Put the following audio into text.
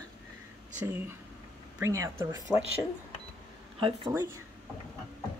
To bring out the reflection, hopefully.